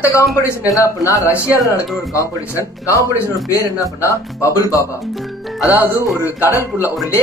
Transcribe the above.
இந்த காம்படிஷன் என்ன அப்படின்னா ரஷ்யால நடக்கிற ஒரு காம்படிஷன். காம்படிஷனோட பேர் என்ன அப்படின்னா பபுள் பாபா. அதாவது ஒரு கடலுக்குள்ள ஒரு